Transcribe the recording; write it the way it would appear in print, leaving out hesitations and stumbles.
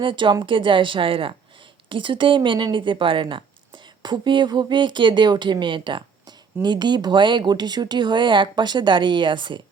চমকে যায় সায়রা, কিছুতেই মেনে নিতে পারে না। ফুপিয়ে ফুপিয়ে কেঁদে ওঠে মেয়েটা। নিধি ভয়ে গুটিসুটি হয়ে একপাশে দাঁড়িয়ে আছে।